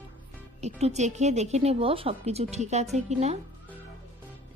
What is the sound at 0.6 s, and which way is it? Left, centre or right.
A woman's voice, right.